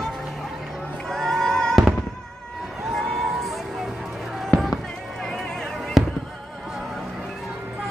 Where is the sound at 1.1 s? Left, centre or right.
Centre.